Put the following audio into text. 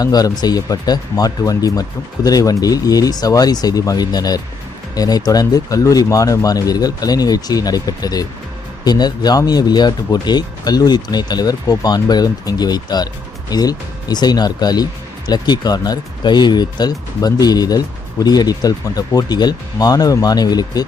அலங்காரம் செய்யப்பட்ட மாட்டு வண்டி மற்றும் குதிரை வண்டியில் ஏறி சவாரி செய்து மகிழ்ந்தனர். இதனைத் தொடர்ந்து கல்லூரி மாணவ மாணவியர்கள் கலை நிகழ்ச்சி நடைபெற்றது. பின்னர் கிராமிய விளையாட்டுப் போட்டியை கல்லூரி துணைத் தலைவர் கோப்பா அன்பழகன் துவங்கி வைத்தார். இதில் இசை நாற்காலி, லக்கி கார்னர், கயிறு இழுத்தல், பந்து எறிதல், உரியடித்தல் போன்ற போட்டிகள் மாணவ மாணவிகளுக்கு.